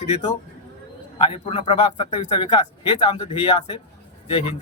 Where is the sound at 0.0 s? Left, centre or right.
Left.